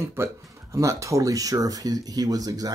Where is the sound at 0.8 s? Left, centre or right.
Right.